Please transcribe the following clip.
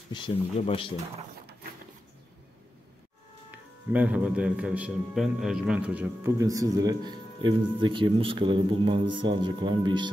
İşlemimize başlayalım. Merhaba değerli kardeşlerim, ben Ercüment Hoca. Bugün sizlere evinizdeki muskaları bulmanızı sağlayacak olan bir işlem.